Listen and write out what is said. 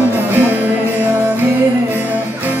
मेरे।